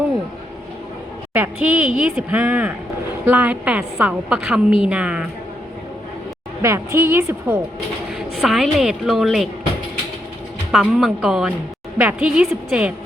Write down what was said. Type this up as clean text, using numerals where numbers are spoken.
ง แบบที่ 25 ลายแปดเสาประคำมีนา แบบที่ 26 สายเลดโรเล็ก ปั๊มมังกร แบบที่ 27